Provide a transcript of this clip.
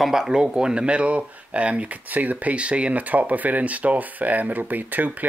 Kombat logo in the middle. You could see the PC in the top of it and stuff. It'll be 2-player.